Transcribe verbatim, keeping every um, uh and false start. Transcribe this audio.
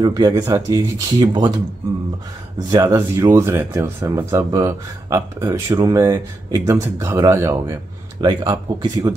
रुपया के साथ ये है कि बहुत ज़्यादा ज़ीरोज़ रहते हैं उसमें, मतलब आप शुरू में एकदम से घबरा जाओगे। लाइक आपको किसी को।